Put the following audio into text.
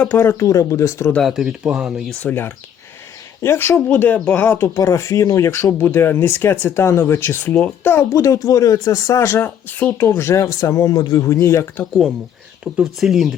Апаратура буде страдати від поганої солярки. Якщо буде багато парафіну, якщо буде низьке цетанове число, та буде утворюватися сажа суто вже в самому двигуні як такому, тобто в циліндрі.